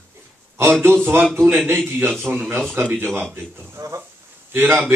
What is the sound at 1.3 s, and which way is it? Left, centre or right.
A man's voice, right.